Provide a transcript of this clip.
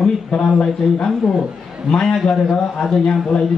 अमित बराललाई चाहिँ राम्रो माया गरेर आज यहाँ बोलाइदिनु।